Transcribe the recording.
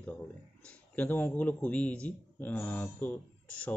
হবে। এখানে তো অঙ্কগুলো খুবই ইজি, তো।